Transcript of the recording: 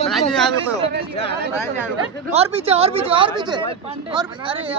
और पीछे और पीछे और पीछे और अरे।